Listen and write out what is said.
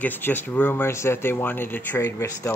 It's just rumors that they wanted to trade Risto